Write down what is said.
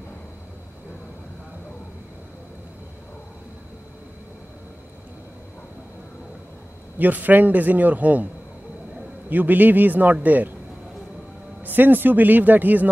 Your friend is in your home. You believe he is not there. Since you believe that he is